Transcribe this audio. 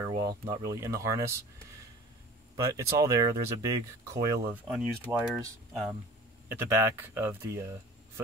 Firewall, not really in the harness. But it's all there. There's a big coil of unused wires at the back of the